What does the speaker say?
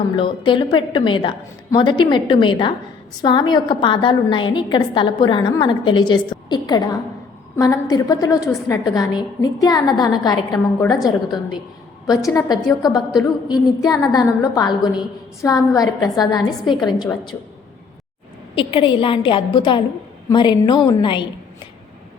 లో తెలుపెట్టు మీద మొదటి మెట్టు మీద స్వామి యొక్క పాదాలు ఉన్నాయని ఇక్కడ స్థల పురాణం మనకు తెలియజేస్తుంది. ఇక్కడ మనం తిరుపతిలో చూసినట్టుగానే నిత్య అన్నదాన కార్యక్రమం కూడా జరుగుతుంది. వచ్చిన ప్రతి ఒక్క భక్తులు ఈ నిత్య అన్నదానంలో పాల్గొని స్వామివారి ప్రసాదాన్ని స్వీకరించవచ్చు. ఇక్కడ ఇలాంటి అద్భుతాలు మరెన్నో ఉన్నాయి.